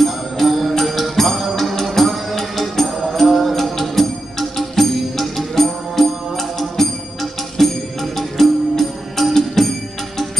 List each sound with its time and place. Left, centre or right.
0.0 s music: centre